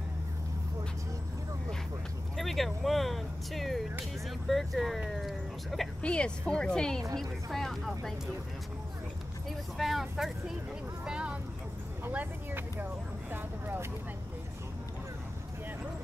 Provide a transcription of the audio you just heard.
14? You don't look 14. Here we go. 1, 2, cheesy burgers. Okay. He is 14. He was found. Oh, thank you. He was found 13. He was found 11 years ago on the side of the road. His name's Duke. Yeah.